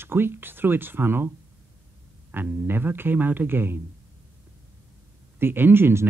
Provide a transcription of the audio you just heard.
Squeaked through its funnel and never came out again. The engines